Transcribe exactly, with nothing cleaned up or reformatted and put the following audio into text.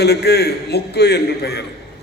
முக்கு என்று பெயர்.